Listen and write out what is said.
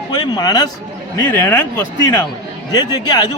કોઈ માણસની રહેણાંક વસ્તી ના હોય, જે જગ્યા આજુ.